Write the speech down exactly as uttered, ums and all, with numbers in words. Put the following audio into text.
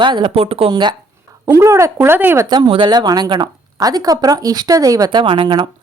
அதில் போட்டுக்கோங்க. உங்களோட குலதெய்வத்தை முதல்ல வணங்கணும். அதுக்கப்புறம் இஷ்ட தெய்வத்தை வணங்கணும்.